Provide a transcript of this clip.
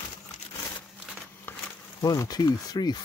1, 2, 3,